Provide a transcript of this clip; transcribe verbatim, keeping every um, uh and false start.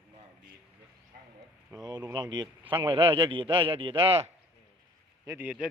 โอ้ลูกน้องดีดฟังไว้เด้ออย่าดีดเด้ออย่าดีดเด้อ อย่าดีดอย่า